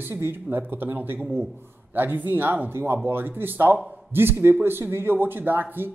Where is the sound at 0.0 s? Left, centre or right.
Right.